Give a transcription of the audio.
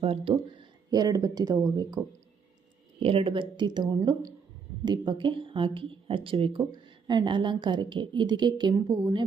ಎರಡು ಬತ್ತಿ ತೊಗೋಬೇಕು. ಎರಡು ಬತ್ತಿ ತೊಗೊಂಡು ದೀಪಕ್ಕೆ ಹಾಕಿ ಹಚ್ಚಬೇಕು. ಆ್ಯಂಡ್ ಅಲಂಕಾರಕ್ಕೆ ಇದಕ್ಕೆ ಕೆಂಪು ಹೂವನ್ನೇ.